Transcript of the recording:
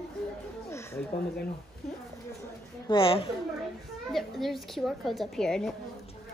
O, ikaw mag-ano. Where? There's QR codes up here, and it.